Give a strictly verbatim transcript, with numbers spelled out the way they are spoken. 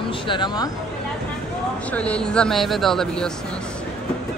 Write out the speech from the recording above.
Ama şöyle elinize meyve de alabiliyorsunuz.